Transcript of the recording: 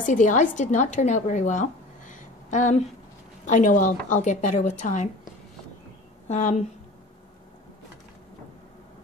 See, the eyes did not turn out very well. I know I'll get better with time.